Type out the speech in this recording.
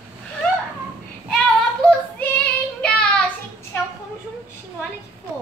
É uma blusinha! Gente, é um conjuntinho, olha que fofo.